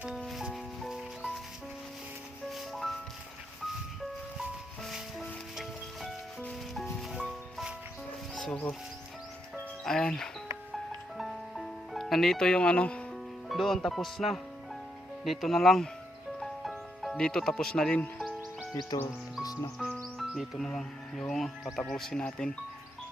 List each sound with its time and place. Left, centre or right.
0.2 s music: centre
0.9 s music: centre
2.5 s music: centre
4.8 s music: centre
9.8 s speech: centre
11.2 s music: centre
13.5 s speech: centre
16.4 s music: centre
17.2 s speech: centre
18.9 s speech: left
19.8 s music: centre
20.7 s speech: centre